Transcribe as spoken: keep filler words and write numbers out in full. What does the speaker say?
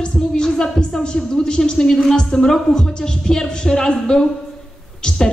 Mówi, że zapisał się w dwa tysiące jedenastym roku, chociaż pierwszy raz był cztery.